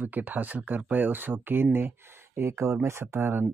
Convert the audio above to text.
Wicket हासिल कर पाए और शौकीन ने एक ओवर में 17 रन।